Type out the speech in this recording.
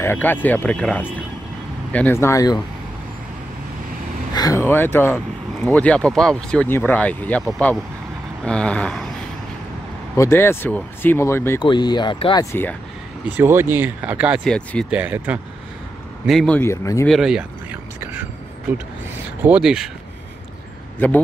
Акація прекрасна. Я не знаю. Это, от я попав сьогодні в рай. Я попав в Одесу, символом якої є акація. І сьогодні акація цвіте. Це неймовірно, невероятно, я вам скажу. Тут ходиш, забуваєш.